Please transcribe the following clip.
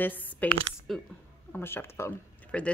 This space, ooh, almost dropped the phone. For this.